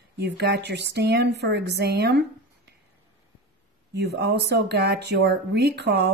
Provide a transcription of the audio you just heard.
You've got your stand for exam. You've also got your recall.